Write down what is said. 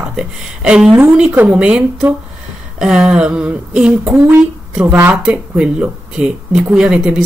È l'unico momento in cui trovate quello di cui avete bisogno.